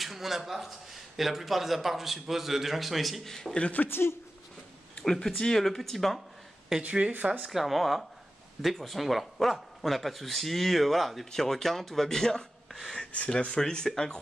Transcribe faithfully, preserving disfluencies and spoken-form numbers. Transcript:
Mon appart et la plupart des apparts, je suppose, des gens qui sont ici. Et le petit, le petit, le petit bain. Et tu es face clairement à des poissons. Voilà, voilà. On n'a pas de soucis, euh, voilà, des petits requins, tout va bien. C'est la folie, c'est incroyable.